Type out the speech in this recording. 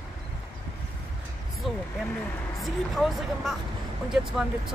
So, wir haben eine Sigi-Pause gemacht und jetzt wollen wir